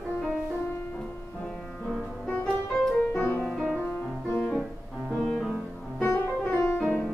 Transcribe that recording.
(no speech)